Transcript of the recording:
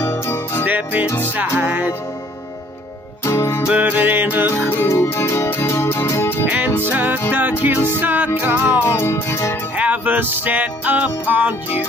Step inside, murdered in a coop. Enter the kill circle, have a set upon you.